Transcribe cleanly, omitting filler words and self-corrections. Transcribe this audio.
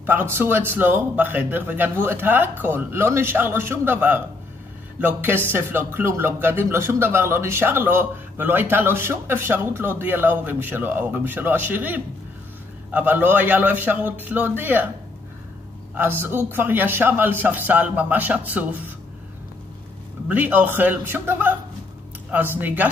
פרצו אצלו בחדר וגנבו את הכל, לא נשאר לו שום דבר. לא כסף, לא כלום, לא בגדים, לא שום דבר לא נשאר לו, ולא הייתה לו שום אפשרות להודיע להורים שלו. ההורים שלו עשירים, אבל לא היה לו אפשרות להודיע. אז הוא כבר ישב על ספסל ממש עצוב, בלי אוכל, שום דבר. אז ניגש